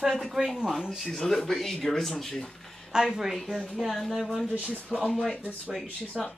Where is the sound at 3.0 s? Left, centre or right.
Centre.